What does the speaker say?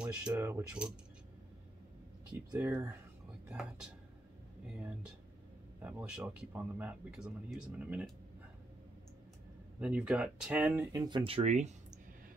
Militia, which we'll keep there like that. And that militia I'll keep on the map because I'm going to use them in a minute. Then you've got 10 infantry.